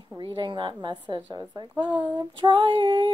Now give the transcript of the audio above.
Reading that message, I was like, well, I'm trying.